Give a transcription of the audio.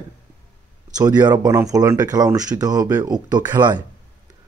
Saudi আরব বনাম পোল্যান্ডের খেলা অনুষ্ঠিত হবে। উক্ত খেলায়।